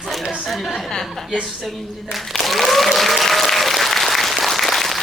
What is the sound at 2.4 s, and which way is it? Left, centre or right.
Applause, centre.